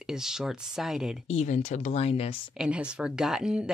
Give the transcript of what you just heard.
is short-sighted even to blindness, and has forgotten.